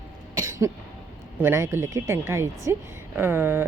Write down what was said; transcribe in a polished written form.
వినాయకులకి టెంకాయ ఇచ్చి.